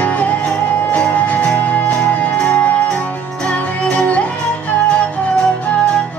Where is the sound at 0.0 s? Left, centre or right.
Left.